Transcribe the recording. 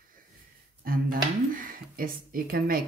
And then you can make